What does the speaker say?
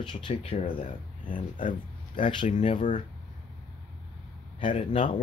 Which will take care of that. And I've actually never had it not work.